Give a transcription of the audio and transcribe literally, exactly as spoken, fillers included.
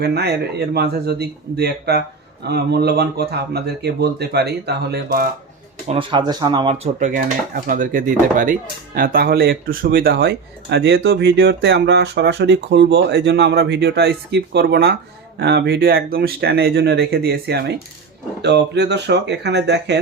না। এর এর মাঝে যদি দু একটা মূল্যবান কথা আপনাদেরকে বলতে পারি তাহলে, বা কোনো সাজেশান আমার ছোট্ট জ্ঞানে আপনাদেরকে দিতে পারি, তাহলে একটু সুবিধা হয়। যেহেতু ভিডিওতে আমরা সরাসরি খুলবো, এই জন্য আমরা ভিডিওটা স্কিপ করব না, ভিডিও একদম স্ট্যান্ডে এই জন্য রেখে দিয়েছি আমি। তো প্রিয় দর্শক, এখানে দেখেন।